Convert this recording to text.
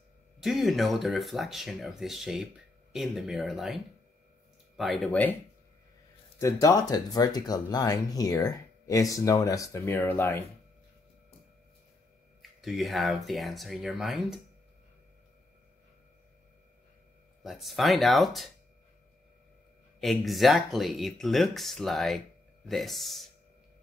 Do you know the reflection of this shape in the mirror line? By the way, the dotted vertical line here is known as the mirror line. Do you have the answer in your mind? Let's find out. Exactly, it looks like this.